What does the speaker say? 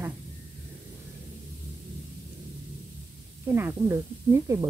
Cái nào cũng được, nếu cây bự.